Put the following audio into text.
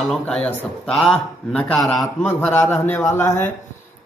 वालों का यह सप्ताह नकारात्मक भरा रहने वाला है।